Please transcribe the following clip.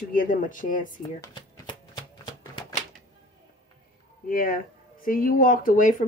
You give them a chance here. Yeah. See, you walked away from